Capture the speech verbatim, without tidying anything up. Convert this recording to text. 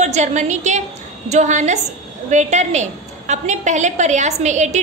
Germany के Johannes Vetter ने अपने पहले प्रयास में।